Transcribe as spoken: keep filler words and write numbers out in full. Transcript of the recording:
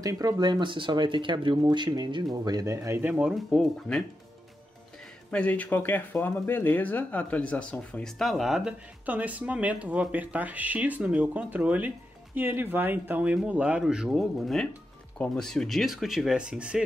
Tem problema, você só vai ter que abrir o Multiman de novo, aí, aí demora um pouco, né? Mas aí de qualquer forma, beleza, a atualização foi instalada. Então nesse momento vou apertar X no meu controle e ele vai então emular o jogo, né? Como se o disco tivesse inserido.